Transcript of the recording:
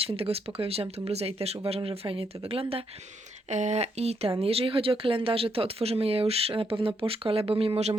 Świętego spokoju wzięłam tą bluzę i też uważam, że fajnie to wygląda. I ten, jeżeli chodzi o kalendarze, to otworzymy je już na pewno po szkole, bo mimo że